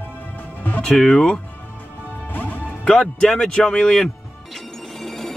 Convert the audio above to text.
2. God damn it, Charmeleon!